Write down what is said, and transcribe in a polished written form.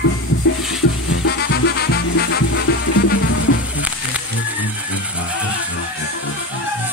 (no speech)